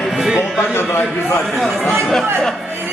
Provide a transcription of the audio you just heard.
Болтать надо обязательно.